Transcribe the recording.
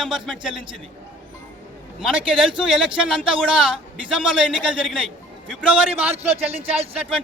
Reimbursement చెల్లించింది. మనకి తెలుసు, election అంతా కూడా డిసెంబర్లో ఎన్నికలు జరిగినాయి. ఫిబ్రవరి మార్చిలో చెల్లించాల్సినటువంటి.